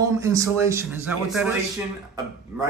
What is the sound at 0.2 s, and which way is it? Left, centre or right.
Speech, centre.